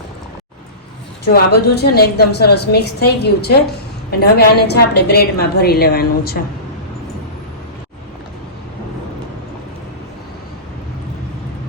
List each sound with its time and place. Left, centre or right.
1.2 s a woman's voice: left